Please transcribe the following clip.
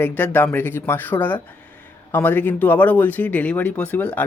দাম রেখেছি 500 টাকা। আমাদের কিন্তু আবারও বলছি ডেলিভারি পসিবল। আর।